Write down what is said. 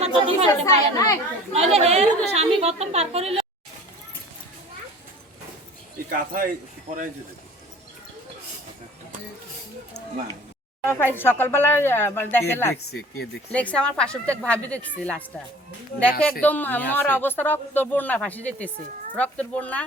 নইলে হে স্বামী গতম পার করিল। এই কাঁথায় পরাই যেতে। সকালবেলা মানে দেখে লাশ। কে দেখছে? লেখছে আমার পাশের এক ভাবি দেখছে লাশটা, দেখে একদম মর অবস্থা, রক্ত বন্যা ভাসি যেতেছে, রক্তের বন্যা।